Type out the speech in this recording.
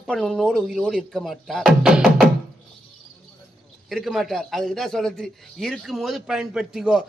உன்னோடு உயிரோடு இருக்க மாட்டார், இருக்க மாட்டார். அதுக்கு தான் சொல்றது, இருக்கும் போது பயன்படுத்திக்கோ.